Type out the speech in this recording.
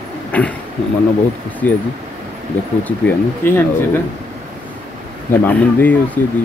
ମନ ବହୁତ ଖୁସି ଆଜି ଦେଖାଉଛି ପିଆନୋ। କିଏ ଆଣିଛି ଏଟା? ମାମୁନି ଦେଇ ଆଉ ସିଏ।